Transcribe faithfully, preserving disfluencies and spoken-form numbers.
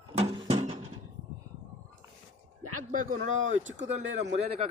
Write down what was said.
ಯಾಕೆ ಬೇಕು ನೋಡೋ, ಈ ಚಿಕ್ಕದ್ರಲ್ಲಿ ನಮ್ಮ ಮರ್ಯಾದೆ.